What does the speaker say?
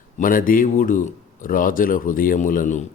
మన దేవుడు రాజుల హృదయములను.